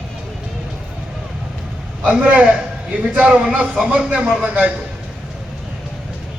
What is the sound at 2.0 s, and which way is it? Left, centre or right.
A man's voice, centre.